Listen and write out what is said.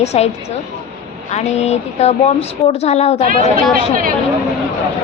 साईडचं. आणि तिथं बॉम्बस्फोट झाला होता बऱ्याच वर्षात पण.